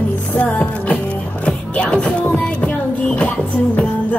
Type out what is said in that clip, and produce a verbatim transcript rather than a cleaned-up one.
이상해. 겸손한 연기 같은 건.